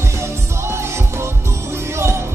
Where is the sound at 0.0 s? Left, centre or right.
Right.